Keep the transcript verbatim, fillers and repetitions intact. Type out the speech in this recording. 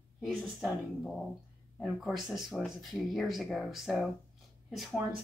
He's a stunning bull. And of course, this was a few years ago, so his horns